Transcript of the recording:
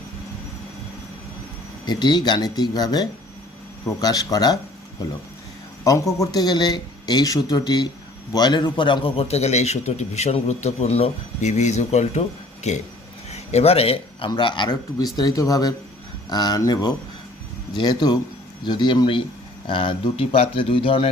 এটি গাণিতিকভাবে প্রকাশ করা হলো। অঙ্ক করতে গেলে এই সূত্রটি, বয়েলের উপরে অঙ্ক করতে গেলে এই সূত্রটি ভীষণ গুরুত্বপূর্ণ, PV is equal to K। এবারে আমরা আরও একটু বিস্তারিতভাবে নেব। যেহেতু যদি আমি দুটি পাত্রে দুই ধরনের।